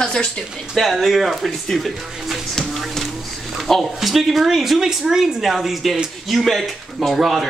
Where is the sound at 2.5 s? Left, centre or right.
Centre.